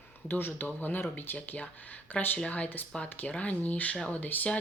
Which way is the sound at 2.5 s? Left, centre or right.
Left.